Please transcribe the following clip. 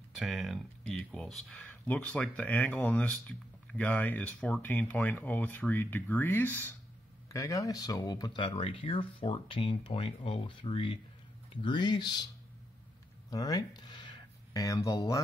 Tan equals. Looks like the angle on this guy is 14.03 degrees. Okay, guys, so we'll put that right here, 14.03 degrees. All right, and the